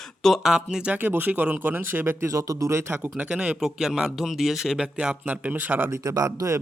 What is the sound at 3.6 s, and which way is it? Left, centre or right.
Speech, centre.